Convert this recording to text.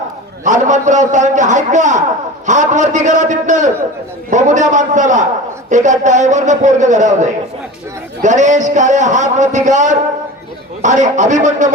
हनुमंतराव साळुंके आहेत का? हात वरती करा तिथनं, बघू द्या माणसाला. एका ड्रायव्हरनं पोरग घडवलंय. गणेश काळे, हात वरती कर आणि अभिमन्यू.